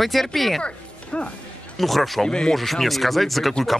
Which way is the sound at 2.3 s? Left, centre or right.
Left.